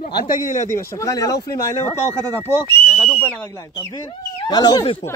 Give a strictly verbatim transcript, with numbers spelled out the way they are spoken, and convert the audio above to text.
אל תגיד לי ילדים, שקרן, יאללה עוף לי מהעיניים, עוד פעם אחת אתה פה, כדור בין הרגליים, אתה מבין? יאללה, עוף מפה.